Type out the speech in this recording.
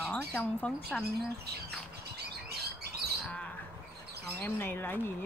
Đỏ trong phấn xanh ha. Còn em này là cái gì?